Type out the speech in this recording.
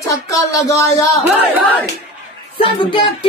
छक्का लगाया। सबके।